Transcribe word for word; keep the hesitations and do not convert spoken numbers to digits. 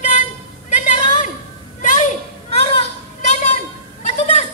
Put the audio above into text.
Kendaraan dari arah kanan, petugas.